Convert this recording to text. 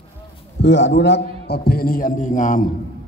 เพื่ออนุรักษ์ประเพณีอันดีงาม